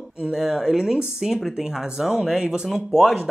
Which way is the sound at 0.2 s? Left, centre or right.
Centre.